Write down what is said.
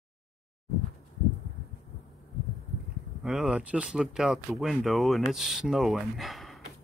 Well, I just looked out the window and it's snowing.